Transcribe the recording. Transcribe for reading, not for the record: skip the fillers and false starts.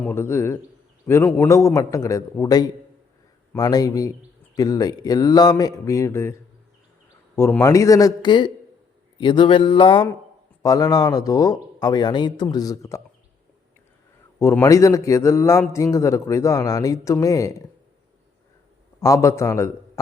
பொழுது வெறும் உணவு மட்டும் கிடையாது, உடை, மனைவி, பிள்ளை எல்லாமே, வீடு. ஒரு மனிதனுக்கு எதுவெல்லாம் பலனானதோ அவை அனைத்தும் ரிசுக்கு தான். ஒரு மனிதனுக்கு எதெல்லாம் தீங்கு தரக்கூடியதோ அனைத்துமே ஆபத்தானது.